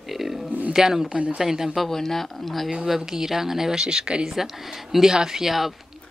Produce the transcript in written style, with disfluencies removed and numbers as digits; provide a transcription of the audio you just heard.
Ndi hano mu Rwanda nzagenda mbabona, nkabibabwira, nkanabibashishikariza ndi hafi yabo.